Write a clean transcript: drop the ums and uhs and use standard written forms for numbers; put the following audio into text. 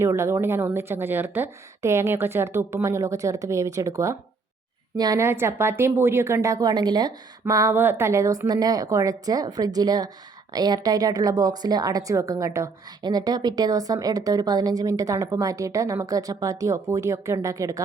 ഉള്ളൂ. അതുകൊണ്ട് ഞാൻ ഒന്നിച്ചങ്ങ് ചേർത്ത് തേങ്ങയൊക്കെ ചേർത്ത് ഉപ്പും മഞ്ഞളൊക്കെ ചേർത്ത് വേവിച്ചെടുക്കുക. ഞാൻ ചപ്പാത്തിയും പൂരിയൊക്കെ ഉണ്ടാക്കുവാണെങ്കിൽ മാവ് തലേദിവസം തന്നെ കുഴച്ച് ഫ്രിഡ്ജിൽ എയർ ടൈറ്റ് ആയിട്ടുള്ള ബോക്സിൽ അടച്ച് വെക്കും കേട്ടോ. എന്നിട്ട് പിറ്റേ ദിവസം എടുത്ത് ഒരു 15 മിനിറ്റ് തണുപ്പ് മാറ്റിയിട്ട് നമുക്ക് ചപ്പാത്തിയോ പൂരിയോ ഒക്കെ ഉണ്ടാക്കിയെടുക്കാം.